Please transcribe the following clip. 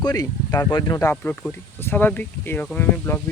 করি, তারপরের দিন ওটা আপলোড করি। তো স্বাভাবিক, এরকমই আমি ব্লগ।